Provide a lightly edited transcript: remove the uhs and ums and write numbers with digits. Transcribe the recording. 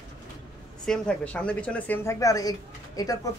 Same থাকবে, সামনে পিছনে সেম থাকবে। আর এটার।